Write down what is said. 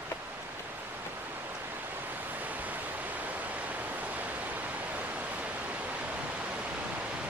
(no speech)